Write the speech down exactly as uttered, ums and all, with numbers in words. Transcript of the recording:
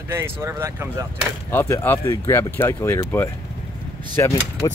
A day, so whatever that comes out to. I'll have to, I'll have to grab a calculator, but seven, what's